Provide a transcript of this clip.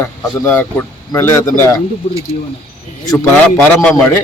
ಅದನ್ನು ಕೊಟ್ಟ ಮೇಲೆ ಅದನ್ನು ಪ್ರಾರಂಭ ಮಾಡಿ.